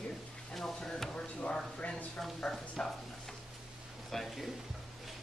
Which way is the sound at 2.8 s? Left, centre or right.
Centre.